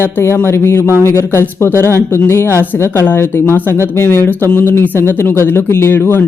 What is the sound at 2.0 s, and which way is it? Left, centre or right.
Speech, left.